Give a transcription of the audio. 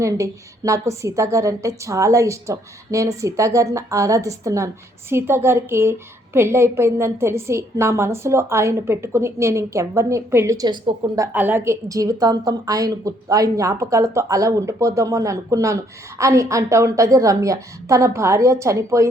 అండి, నాకు సీతాగారు అంటే చాలా ఇష్టం. నేను సీతాగారిని ఆరాధిస్తున్నాను. సీతాగారికి పెళ్ళి అయిపోయిందని తెలిసి నా మనసులో ఆయన పెట్టుకుని నేను ఇంకెవ్వరిని పెళ్లి చేసుకోకుండా అలాగే జీవితాంతం ఆయన జ్ఞాపకాలతో అలా ఉండిపోదామో అని అనుకున్నాను అని అంటూ ఉంటుంది రమ్య. తన భార్య చనిపోయింది.